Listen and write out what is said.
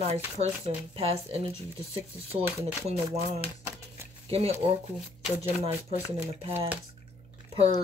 Person, past energy, the Six of Swords and the Queen of Wands. Give me an oracle for Gemini's person in the past.